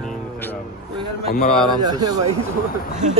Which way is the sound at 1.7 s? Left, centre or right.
Centre.